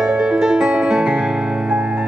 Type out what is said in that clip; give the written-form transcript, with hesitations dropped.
(no speech)